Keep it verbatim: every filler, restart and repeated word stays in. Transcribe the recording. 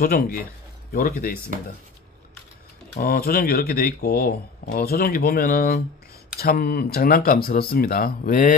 조종기 요렇게 돼 있습니다. 어, 조종기 이렇게 돼 있고, 어, 조종기 보면은 참 장난감스럽습니다. 왜?